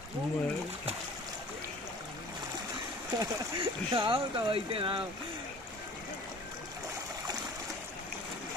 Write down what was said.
आओ तो वैसे ना।